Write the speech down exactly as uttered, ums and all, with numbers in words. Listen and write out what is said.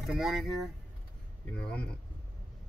The morning here, you know, I'm.